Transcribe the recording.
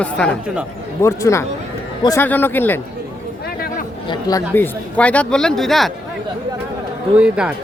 থানা বরচুনা। পোষার জন্য কিনলেন 1,20,000। কয় দাঁত বললেন? দুই দাঁত? দুই দাঁত।